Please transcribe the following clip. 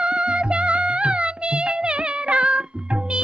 నీవేరా.